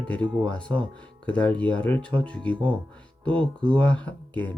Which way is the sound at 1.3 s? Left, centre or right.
Centre.